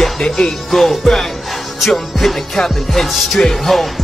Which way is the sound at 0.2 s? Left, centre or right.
Left.